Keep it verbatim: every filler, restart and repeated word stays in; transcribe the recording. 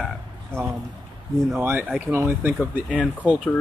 Um, you know, I, I can only think of the Ann Coulter.